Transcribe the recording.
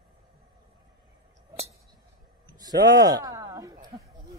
샷!